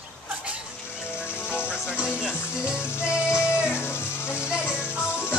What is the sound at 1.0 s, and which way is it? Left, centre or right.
Music, left.